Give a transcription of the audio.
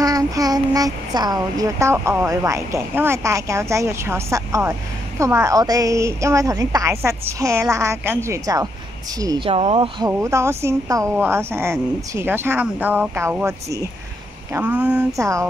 餐廳呢就要兜外圍嘅，因為帶狗仔要坐室外，同埋我哋因為頭先大塞車啦，跟住就遲咗好多先到啊，成遲咗差唔多9個字，咁就。